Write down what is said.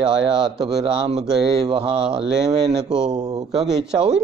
आया तब राम गए वहाँ लेवेन को, क्योंकि इच्छा हुई।